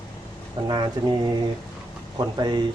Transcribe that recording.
นานๆจะมี คนไป